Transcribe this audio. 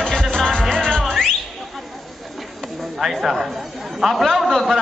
Ahí está. Aplausos para.